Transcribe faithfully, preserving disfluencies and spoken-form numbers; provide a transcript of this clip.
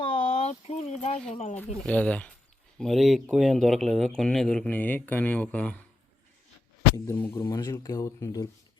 లేదా మరీ ఎక్కువ ఏం దొరకలేదు, కొన్ని దొరికినాయి. కానీ ఒక ఇద్దరు ముగ్గురు మనుషులకి అవుతుంది దొరికి.